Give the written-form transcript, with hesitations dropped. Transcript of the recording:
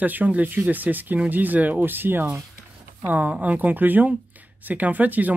De l'étude, et c'est ce qu'ils nous disent aussi en conclusion, c'est qu'en fait, ils ont